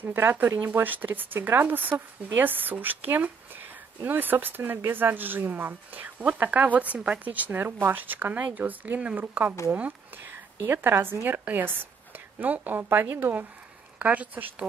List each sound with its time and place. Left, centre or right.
0.0 s a woman's voice: right
10.7 s a woman's voice: right
13.9 s speech: right